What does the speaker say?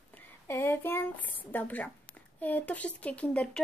Więc dobrze. To wszystkie Kinder.